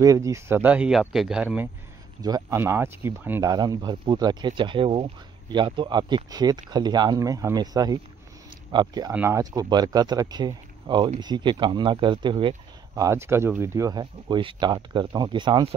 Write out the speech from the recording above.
कुबेर जी सदा ही आपके घर में जो है अनाज की भंडारण भरपूर रखे, चाहे वो या तो आपके खेत खलिहान में हमेशा ही आपके अनाज को बरकत रखे। और इसी के कामना करते हुए आज का जो वीडियो है वो स्टार्ट करता हूँ। किसान।